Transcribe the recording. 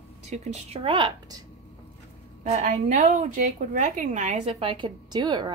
to construct that I know Jake would recognize if I could do it right.